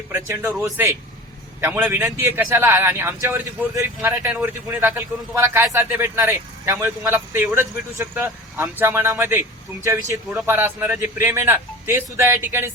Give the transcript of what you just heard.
प्रचंड रोष आहे. त्यामुळे विनंती आहे, कशाला आणि आमच्यावरती, गोरगरीब मराठ्यांवरती गुन्हे दाखल करून तुम्हाला काय साध्य भेटणार आहे? त्यामुळे तुम्हाला फक्त एवढंच भेटू शकतं, आमच्या मनामध्ये तुमच्याविषयी थोडंफार असणारं जे प्रेम आहे ना, ते सुद्धा या ठिकाणी.